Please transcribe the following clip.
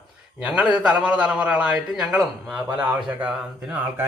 ഞങ്ങളിത് തലമുറ തലമുറകളായിട്ട് ഞങ്ങളും പല ആവശ്യത്തിനും ആൾക്കാർ.